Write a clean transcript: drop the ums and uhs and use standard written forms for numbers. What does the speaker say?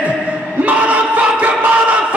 Motherfucker, motherfucker!